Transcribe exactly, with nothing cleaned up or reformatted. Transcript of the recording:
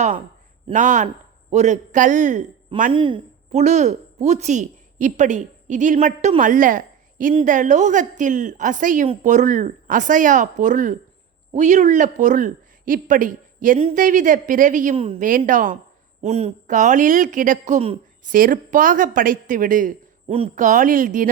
நான் ஒரு கல், மண், புழு, பூச்சி இப்படி இதில் மட்டும் அல்ல, இந்த லோகத்தில் அசையும் பொருள், அசையா பொருள், உயிருள்ள பொருள் இப்படி எந்தவித பிறவியும் வேண்டாம். உன் காலில் கிடக்கும் செருப்பாக படைத்துவிடு. உன் காலில் தினம்.